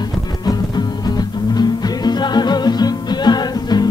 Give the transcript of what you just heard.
Bir sarhoşluk duyarsın.